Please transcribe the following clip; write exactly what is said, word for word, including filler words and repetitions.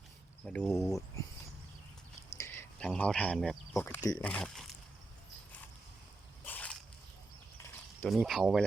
มาดู ถังเผาถ่านแบบปกตินะครับ ตัวนี้เผาไป